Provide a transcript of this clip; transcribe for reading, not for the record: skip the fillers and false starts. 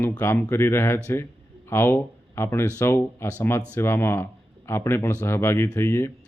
કામ કરી રહ્યા છે. આવો આપણે સૌ આ સમાજ સેવામાં આપણે પણ સહભાગી થઈએ.